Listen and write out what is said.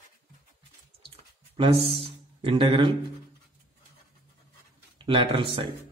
plus integral lateral side.